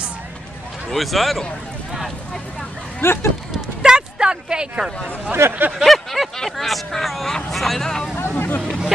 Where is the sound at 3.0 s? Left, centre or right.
Left.